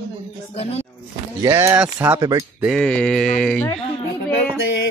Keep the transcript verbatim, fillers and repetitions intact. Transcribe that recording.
Ganun. Yes, happy birthday! Happy birthday.